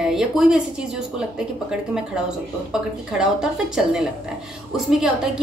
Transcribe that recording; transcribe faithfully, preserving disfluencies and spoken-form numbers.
या कोई भी ऐसी चीज़ जो उसको लगता है कि पकड़ के मैं खड़ा हो सकता हूँ, तो पकड़ के खड़ा होता है और फिर चलने लगता है। उसमें क्या होता है कि।